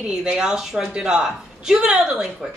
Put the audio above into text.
They all shrugged it off. Juvenile delinquent.